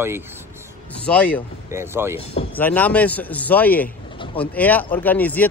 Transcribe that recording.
Zoyo. É, Zoia. Sein Name ist Zoye und er organisiert